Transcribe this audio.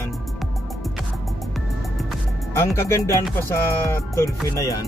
Ang kagandahan pa sa toll fee na yan,